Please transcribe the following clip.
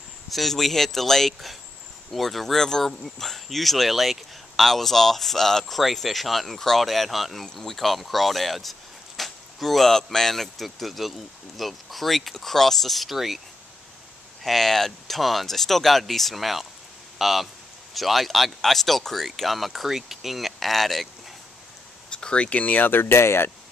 As soon as we hit the lake or the river, usually a lake, I was off crayfish hunting, crawdad hunting. We call them crawdads. Grew up, man, the creek across the street had tons. I still got a decent amount. So I still creek. I'm a creeking addict. I was creeking the other day. I